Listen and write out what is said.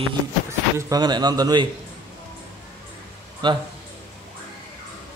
Serius banget nek nonton weh. Lah.